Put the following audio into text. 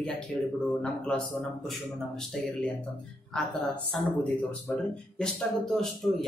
ಯಾಕೆ ಹೇಳಿಬಿಡು, ನಮ್ಮ ಕ್ಲಾಸು ನಮ್ಮ ಟ್ಯೂಷನು ನಮ್ಮ ಅಷ್ಟೇ ಇರಲಿ ಅಂತಂದು ಆ ಥರ ಸಣ್ಣ ಬುದ್ಧಿ ತೋರಿಸ್ಬೇಡ್ರಿ. ಎಷ್ಟಾಗುತ್ತೋ ಅಷ್ಟು.